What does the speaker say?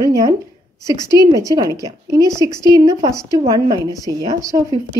ഞാൻ 16 വെച്ച് കാണിക്കാം. ഇനി 16 ഫസ്റ്റ് 1 മൈനസ് ചെയ്യുക. സോ 15.